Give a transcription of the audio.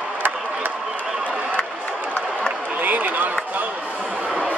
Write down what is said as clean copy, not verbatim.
Leaning on his toes.